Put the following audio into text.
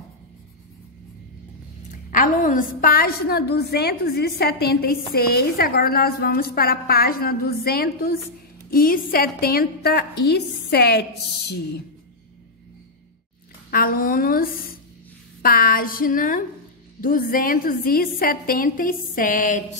Alunos, página 276, agora nós vamos para a página 277. Alunos, página 277.